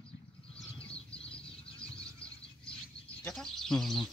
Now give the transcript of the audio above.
Ya está. No, no.